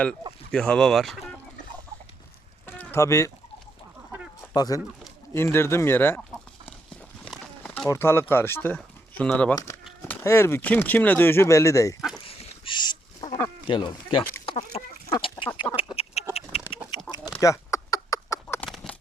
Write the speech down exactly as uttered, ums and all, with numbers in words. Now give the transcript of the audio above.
Bir hava var. Tabi bakın indirdim yere, ortalık karıştı. Şunlara bak. Her bir kim kimle dövüşüyor belli değil. Şşt. Gel oğlum gel. Gel.